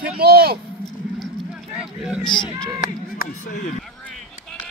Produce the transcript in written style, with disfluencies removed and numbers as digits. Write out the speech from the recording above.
Him off. Yeah, CJ. I'm saying.